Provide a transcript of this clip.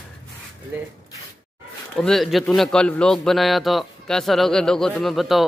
ले। अबे जो तूने कल व्लॉग बनाया था कैसा लगा लोगों तुम्हें बताओ।